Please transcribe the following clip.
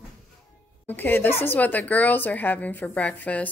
Okay, this is what the girls are having for breakfast.